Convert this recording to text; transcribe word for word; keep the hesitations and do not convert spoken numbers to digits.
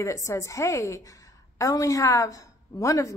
That says, hey, I only have one of